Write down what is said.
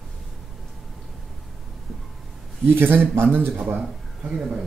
이 계산이 맞는지 봐봐. 확인해봐야.